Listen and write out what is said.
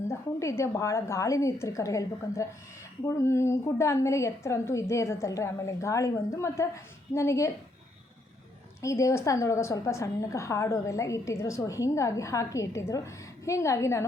ಹೊಂಟಿದ್ದೆ. ಭಾಳ ಗಾಳಿನೂ ಇತ್ತು ರೀ ಖರೆ ಹೇಳ್ಬೇಕಂದ್ರೆ. ಗುಡ್ಡ ಅಂದಮೇಲೆ ಎತ್ತರ ಅಂತೂ ಇದ್ದೇ ಇರುತ್ತಲ್ಲ ರೀ. ಆಮೇಲೆ ಗಾಳಿ ಒಂದು, ಮತ್ತು ನನಗೆ ಈ ದೇವಸ್ಥಾನದೊಳಗೆ ಸ್ವಲ್ಪ ಸಣ್ಣಗೆ ಹಾಡು ಅವೆಲ್ಲ ಇಟ್ಟಿದ್ದರು. ಸೊ ಹೀಗಾಗಿ ಹಾಕಿ ಇಟ್ಟಿದ್ದರು. ಹೀಗಾಗಿ ನಾನು.